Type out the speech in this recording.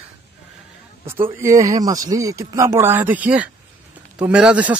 दोस्तों ये है मछली, ये कितना बड़ा है देखिए। तो मेरा जैसा।